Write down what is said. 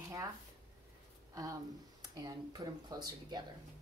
Half and put them closer together.